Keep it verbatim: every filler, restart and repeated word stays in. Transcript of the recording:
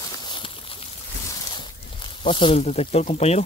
Pasa del detector, compañero.